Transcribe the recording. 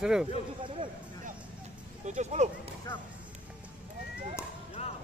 Seru. 7-10.